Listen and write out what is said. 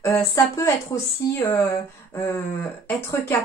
Ça peut être aussi être capable.